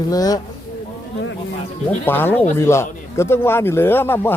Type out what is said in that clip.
นี่แหละ หัวปลาเล่านี่ล่ะ ก็จังว่านี่แหละ นำมา